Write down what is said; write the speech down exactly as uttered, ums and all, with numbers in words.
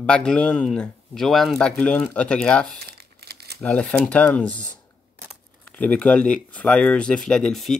Backlund, Johan Backlund, autographe dans les Phantoms. Club école des Flyers de Philadelphie.